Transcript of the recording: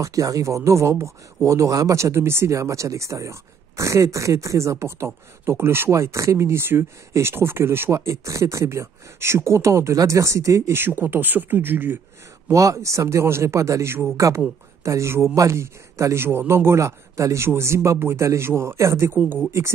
Qui arrive en novembre, où on aura un match à domicile et un match à l'extérieur. Très, très, très important. Donc le choix est très minutieux et je trouve que le choix est très, très bien. Je suis content de l'adversité et je suis content surtout du lieu. Moi, ça ne me dérangerait pas d'aller jouer au Gabon, d'aller jouer au Mali, d'aller jouer en Angola, d'aller jouer au Zimbabwe, d'aller jouer en RD Congo, etc.